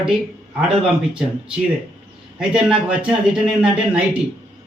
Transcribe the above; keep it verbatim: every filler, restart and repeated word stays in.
ఒకటి ఆర్డర్ పంపించాను చీరే. అయితే నాకు వచ్చిన రిటర్న్ ఏంటంటే నైటీ.